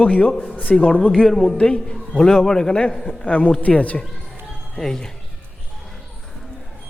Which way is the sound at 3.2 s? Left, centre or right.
Left.